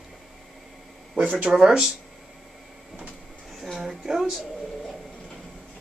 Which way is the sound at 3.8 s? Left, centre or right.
Centre.